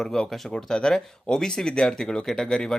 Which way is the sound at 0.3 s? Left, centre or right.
Centre.